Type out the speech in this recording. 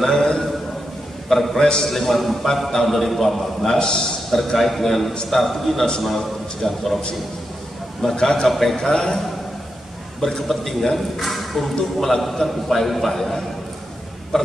Perpres 54 tahun 2014 terkait dengan strategi nasional pencegahan korupsi. Maka KPK berkepentingan untuk melakukan upaya-upaya.